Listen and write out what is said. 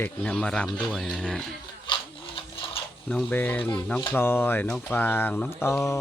ด็กๆเนี่ยมารำด้วยนะฮะ น้องเบน น้องพลอย น้องฟาง น้องตอ